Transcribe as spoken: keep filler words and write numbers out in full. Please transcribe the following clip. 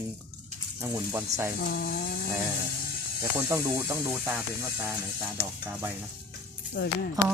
องุ่นบอนไซ อ๋อ เออแต่คนต้องดูต้องดูตาเป็นว่าตาไหนตาดอกตาใบนะ เออนั่น อ๋อ